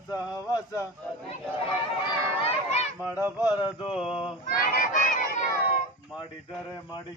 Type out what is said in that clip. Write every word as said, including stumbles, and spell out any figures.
ಸಹವಾಸ ಮಾಡಬಾರದು, ಮಾಡಿದರೆ ಮಾಡಿ.